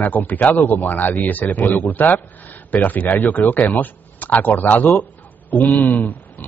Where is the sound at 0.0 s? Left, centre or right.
Left.